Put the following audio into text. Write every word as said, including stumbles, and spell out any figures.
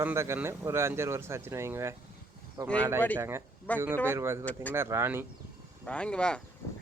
பிறந்த கன்று ஒரு அஞ்சாறு வருஷம் ஆச்சுன்னு வைங்க. இப்போ மாடாயிட்டாங்க. இவங்க பேர் வந்து பார்த்திங்கன்னா ராணி. வாங்க வா.